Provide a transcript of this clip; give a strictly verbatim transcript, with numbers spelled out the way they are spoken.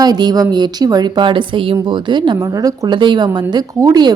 தீபம் ஏற்றி வழிபாடு செய்யும் போது நம்மளோட குலதெய்வம் வந்து கூடிய.